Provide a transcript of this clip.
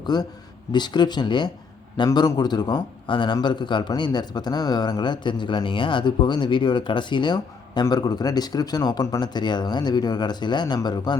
டிஸ்கிரிப்ஷன்லேயே நம்பரும் கொடுத்துருக்கோம். அந்த நம்பருக்கு கால் பண்ணி இந்த இடத்த பற்றின விவரங்களை தெரிஞ்சுக்கலாம் நீங்கள். அது போக இந்த வீடியோட கடைசியிலையும் நம்பர் கொடுக்குறேன். டிஸ்கிரிப்ஷன் ஓப்பன் பண்ண தெரியாதவங்க இந்த வீடியோட கடைசியில் நம்பர் இருக்கும்.